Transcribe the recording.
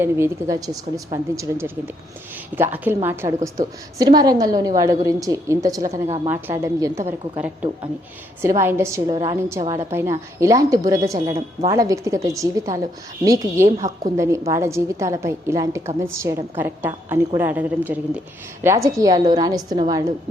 వేదికగా చేసుకుని స్పందించడం జరిగింది. ఇక అఖిల్ మాట్లాడుకొస్తూ సినిమా రంగంలోని వాళ్ళ గురించి ఇంత చులకనగా మాట్లాడడం ఎంతవరకు కరెక్టు అని, సినిమా ఇండస్ట్రీలో రాణించే వాళ్ళపైన ఇలాంటి బురద చల్లడం, వాళ్ళ వ్యక్తిగత జీవితాలు మీకు ఏం హక్కు ఉందని వాళ్ళ జీవితాలపై ఇలాంటి కమెంట్స్ చేయడం కరెక్టా అని కూడా అడగడం జరిగింది. రాజకీయాల్లో రాణిస్తున్న వాళ్ళు.